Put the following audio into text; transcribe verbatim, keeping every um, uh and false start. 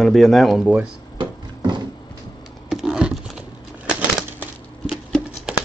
Gonna be in that one, boys.